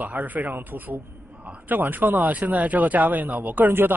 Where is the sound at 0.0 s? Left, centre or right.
Right.